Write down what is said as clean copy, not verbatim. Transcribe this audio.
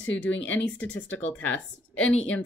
To doing any statistical test, any